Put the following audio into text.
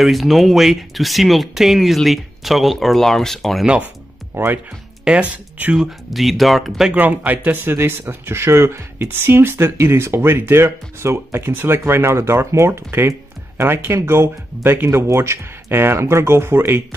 There is no way to simultaneously toggle alarms on and off. All right. As to the dark background, I tested this to show you. It seems that it is already there, so I can select right now the dark mode, okay? And I can go back in the watch, and I'm gonna go for a